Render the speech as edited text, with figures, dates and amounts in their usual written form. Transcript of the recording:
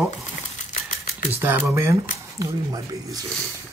Just dab them in. It might be easier.